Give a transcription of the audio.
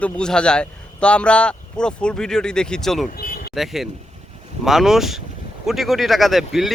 বোঝা যায়। তো আমরা পুরো ফুল ভিডিওটি দেখি, চলুন। দেখেন মানুষ কোটি কোটি টাকা দেয় বিল্ডিং।